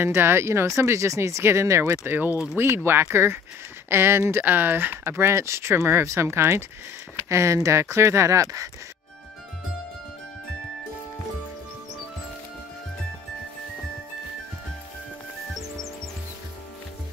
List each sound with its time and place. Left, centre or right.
0.0 s speech: right